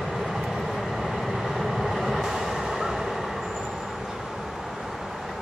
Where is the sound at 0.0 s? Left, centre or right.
Centre.